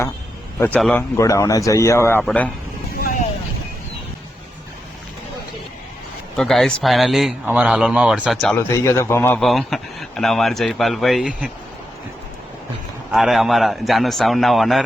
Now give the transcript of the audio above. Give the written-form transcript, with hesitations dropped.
તો ચલો, ગોડાઉને જઈએ હવે આપણે. તો ગાઈસ, ફાઇનલી અમારા હાલોલમાં વરસાદ ચાલુ થઈ ગયો છે ભમા ભમ. અને અમારા જયપાલભાઈ, અરે અમારા જાનુ સાઉન્ડના ઓનર.